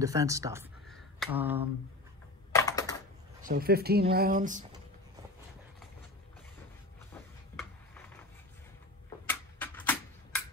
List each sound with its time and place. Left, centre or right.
0.0 s speech: centre
2.5 s computer keyboard: centre
3.4 s speech: right
9.3 s a sound: centre